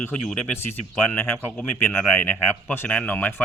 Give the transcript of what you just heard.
คือเขาอยู่ได้เป็น 40 วันนะครับเขาก็ไม่เป็นอะไรนะครับ เพราะฉะนั้นหน่อไม้ฝ